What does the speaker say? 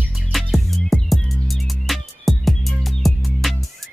(no speech)